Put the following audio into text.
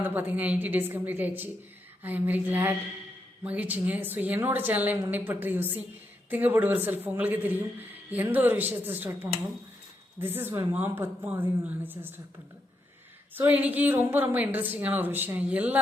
வந்து பார்த்தீங்கன்னா 80 days complete ஆயிடுச்சு. I am very glad, மகிழ்ச்சிங்க. ஸோ என்னோடய சேனலை முன்னை பற்றி யோசி, think about your self. உங்களுக்கு தெரியும், எந்த ஒரு விஷயத்தை ஸ்டார்ட் பண்ணாலும் this is my mom Padmavathi உங்களை நினச்சி ஸ்டார்ட் பண்ணுறேன். ஸோ இன்றைக்கி ரொம்ப ரொம்ப இன்ட்ரெஸ்டிங்கான ஒரு விஷயம். எல்லா